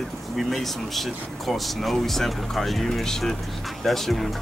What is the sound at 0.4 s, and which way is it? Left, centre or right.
Speech, centre.